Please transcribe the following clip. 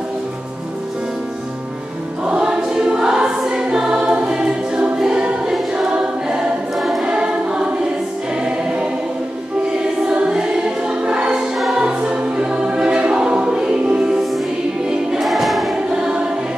Born to us in the little village of Bethlehem on this day is a little Christ child, so pure and holy, sleeping there in the hay.